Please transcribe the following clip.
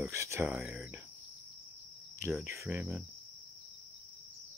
Looks tired. Judge Freeman.